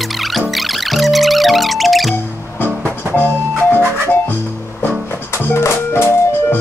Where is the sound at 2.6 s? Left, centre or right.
Right.